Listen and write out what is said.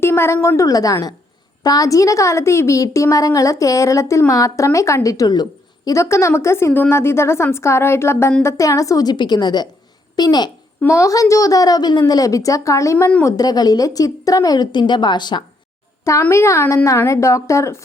മരം കൊണ്ടുള്ളതാണ്. പ്രാചീന കാലത്ത് ഈ വീട്ടി മരങ്ങൾ കേരളത്തിൽ മാത്രമേ കണ്ടിട്ടുള്ളൂ. ഇതൊക്കെ നമുക്ക് സിന്ധു നദീതട സംസ്കാരമായിട്ടുള്ള ബന്ധത്തെയാണ് സൂചിപ്പിക്കുന്നത്. പിന്നെ മോഹൻജോദാരോവിൽ നിന്ന് ലഭിച്ച കളിമൺ മുദ്രകളിലെ ചിത്രമെഴുത്തിന്റെ ഭാഷ തമിഴാണെന്നാണ് ഡോക്ടർ.